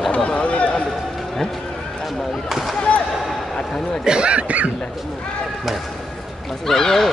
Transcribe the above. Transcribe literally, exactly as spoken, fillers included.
Tak apa. Eh? Atas ni ada. Mana? Masuk saya tu.